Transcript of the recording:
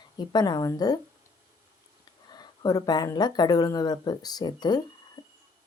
இப்போ நான் வந்து ஒரு பேனில் கடுகு உளுந்தம் பருப்பு சேர்த்து.